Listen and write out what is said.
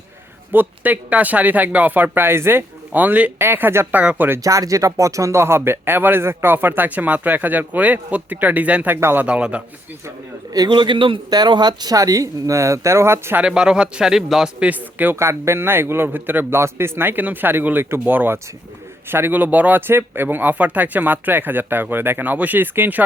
প্রত্যেকটা শাড়ি থাকবে অফার প্রাইসে অনলি 1000 টাকা করে। যার যেটা পছন্দ হবে, অ্যাভারেজ একটা অফার থাকছে মাত্র 1000 করে। প্রত্যেকটা ডিজাইন থাকবে আলাদা আলাদা। এগুলো কিন্তু 13 হাত শাড়ি, 13 হাত, 12.5 হাত শাড়ি। ব্লাউজ পিস কেউ কাটবেন না, এগুলোর ভিতরে ব্লাউজ পিস নাই, কিন্তু শাড়িগুলো একটু বড় আছে, শাড়িগুলো বড় আছে এবং অফার থাকছে মাত্র 1000 টাকা করে। দেখেন, অবশ্যই স্ক্রিনশট।